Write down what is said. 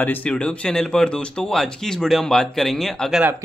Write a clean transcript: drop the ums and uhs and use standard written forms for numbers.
इस YouTube channel पर। दोस्तों आज की इस वीडियो में हम बात करेंगे, अगर आपके